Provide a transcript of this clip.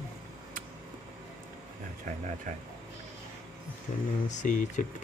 น่าใช่น่าใช่ ตัวหนึ่ง4.